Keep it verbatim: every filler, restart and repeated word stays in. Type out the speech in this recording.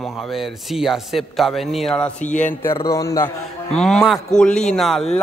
Vamos a ver si acepta venir a la siguiente ronda masculina.